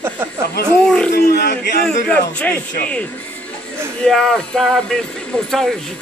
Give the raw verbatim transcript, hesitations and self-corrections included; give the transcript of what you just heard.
A Kurvi, nějaký underground, Češi! Já tam musel.